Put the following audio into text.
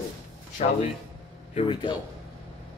Shall we? Here we go.